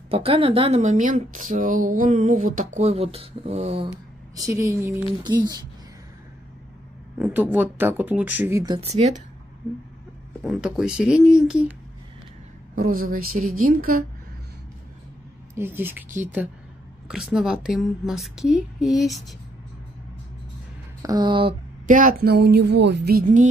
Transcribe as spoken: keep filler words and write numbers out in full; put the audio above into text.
Пока на данный момент он, ну, вот такой вот э, сиреневенький. Вот, вот так вот лучше видно цвет. Он такой сиреневенький. Розовая серединка. И здесь какие-то красноватые мазки есть. Пятна у него виднее.